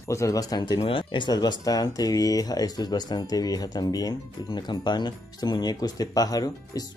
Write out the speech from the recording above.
Otra es bastante nueva, esta es bastante vieja, esto es bastante vieja también, es una campana, este muñeco, este pájaro, es